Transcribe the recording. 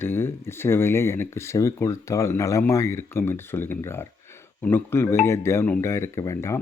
இஸ்ரவேலே எனக்கு செவி கொடுத்தால் நலமாக இருக்கும் என்று சொல்கின்றார். உனக்குள் வேறே தேவன் உண்டாயிருக்க வேண்டாம்.